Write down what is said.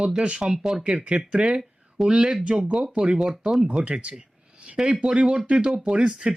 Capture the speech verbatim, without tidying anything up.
মধ্যে সম্পর্কের ক্ষেত্রে উল্লেখযোগ্য পরিবর্তন ঘটেছে। এই পরিবর্তিত পরিস্থিতি।